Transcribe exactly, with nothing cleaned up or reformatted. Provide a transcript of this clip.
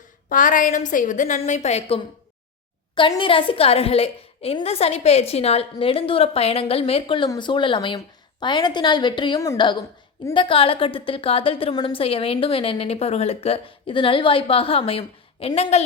பாராயணம் செய்வது நன்மை பயக்கும். கன்னிராசிக்காரர்களே, இந்த சனி பெயர்ச்சியினால் நெடுந்தூர பயணங்கள் மேற்கொள்ளும் சூழல் அமையும். பயணத்தினால் வெற்றியும் உண்டாகும். இந்த காலகட்டத்தில் காதல் திருமணம் செய்ய வேண்டும் என நினைப்பவர்களுக்கு இது நல்வாய்ப்பாக அமையும். எண்ணங்கள்.